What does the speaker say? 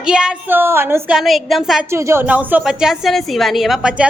1100. અનુષ્કાનું એકદમ સાચું. જો, 950 છે ને શિવાની, એમાં 50.